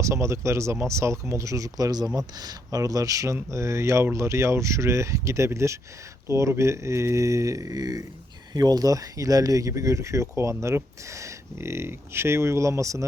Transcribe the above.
Basamadıkları zaman, salkım oluşturdukları zaman arıların yavruları yavru çürüğe gidebilir. Doğru bir yolda ilerliyor gibi gözüküyor kovanları. Şey uygulamasını.